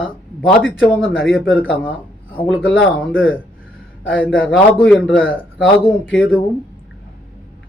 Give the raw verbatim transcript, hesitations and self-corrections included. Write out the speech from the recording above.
பாதித்தவங்க நிறைய பேர் இருக்காங்க. அவங்களுக்கெல்லாம் வந்து இந்த ராகு என்ற ராகுவும் கேதுவும்.